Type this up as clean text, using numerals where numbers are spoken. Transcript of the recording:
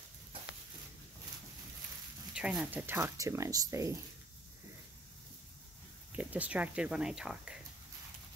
I try not to talk too much. They get distracted when I talk.